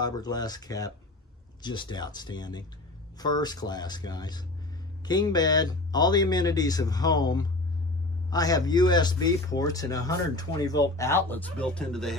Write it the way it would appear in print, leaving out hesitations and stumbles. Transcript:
Fiberglass cap, just outstanding. First class, guys. King bed, all the amenities of home. I have USB ports and 120 volt outlets built into the